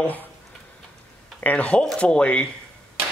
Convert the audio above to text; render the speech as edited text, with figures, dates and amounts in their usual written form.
And hopefully